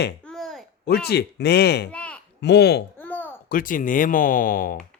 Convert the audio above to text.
물. 옳지. 네. 네. 모. 모. 그렇지. 네모.